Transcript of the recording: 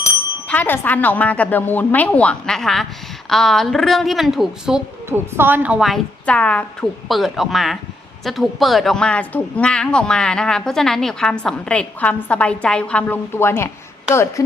ถ้า The Sun ออกมากับ The Moon ไม่ห่วงนะคะ เรื่องที่มันถูกซุกถูกซ่อนเอาไว้จะถูกเปิดออกมา จะถูกเปิดออกมาจะถูกง้างออกมานะคะ เพราะฉะนั้นเนี่ยความสำเร็จความสบายใจความลงตัวเนี่ยเกิดขึ้น